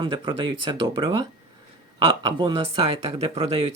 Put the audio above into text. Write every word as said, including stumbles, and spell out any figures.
Де продаються добрива, а, або на сайтах, де продаються.